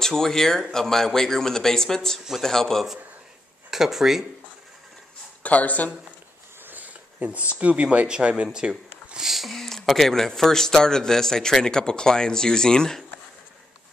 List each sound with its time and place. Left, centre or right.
0.0 s speech: centre
3.7 s speech: centre
5.4 s speech: left
6.6 s a sound: right
7.2 s speech: right
9.2 s a sound: centre
9.8 s speech: centre